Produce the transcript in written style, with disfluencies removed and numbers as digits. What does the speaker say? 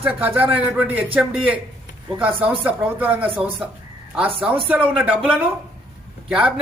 ఖజానా అయినటువంటి హెచ్ఎండిఏ ఒక సంస్థ, ప్రభుత్వ రంగ సంస్థ, ఆ సంస్థలో ఉన్న డబ్బులను క్యాబినెట్.